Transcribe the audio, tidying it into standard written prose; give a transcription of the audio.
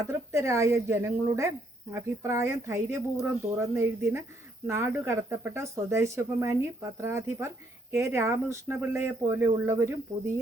അതൃപ്തരായ ജനങ്ങളുടെ അഭിപ്രായം ധൈര്യപൂർവ്വം തുറന്നെഴുതിയതിന് നാടുകടത്തപ്പെട്ട സ്വദേശാഭിമാനി പത്രാധിപർ കെ. രാമകൃഷ്ണപിള്ളയെ പോലെയുള്ളവരും പുതിയ